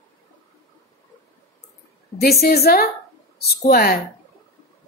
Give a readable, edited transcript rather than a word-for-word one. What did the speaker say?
This is a square.